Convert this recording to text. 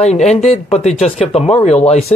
ended, but they just kept the Mario license.